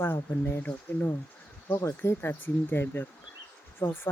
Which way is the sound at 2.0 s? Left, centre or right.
Left.